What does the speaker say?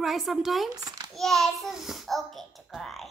Cry sometimes? Yes, it's okay to cry.